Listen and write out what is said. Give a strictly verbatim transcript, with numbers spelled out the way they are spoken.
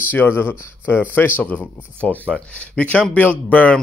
See are the face of the fault line. We can build berms.